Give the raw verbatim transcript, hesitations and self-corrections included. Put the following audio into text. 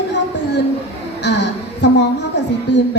เฮาตื่นอ่าสมองเฮาก็สิตื่นไป